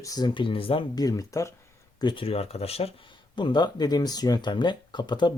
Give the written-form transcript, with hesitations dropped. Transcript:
Sizin pilinizden bir miktar götürüyor arkadaşlar. Bunu da dediğimiz yöntemle kapatabilirsiniz.